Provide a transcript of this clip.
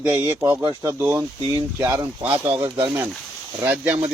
उद्या 1 ऑगस्ट, 2, 3, 4 आणि 5 ऑगस्ट दरम्यान राज्यामध्ये.